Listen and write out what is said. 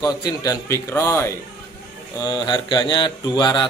Cochin dan Big Roy. Harganya 200.